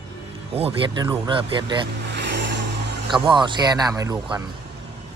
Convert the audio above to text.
โอ้เผ็ดเด้อลูกเด้อเผ็ดเด้อ ก็บ่เอาแช่น้ำให้ลูกก่อน